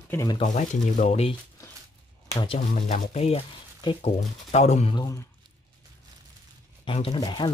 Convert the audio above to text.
Cái này mình còn quá trời nhiều đồ đi. Rồi cho mình làm một cái cuộn to đùng luôn, ăn cho nó đã luôn.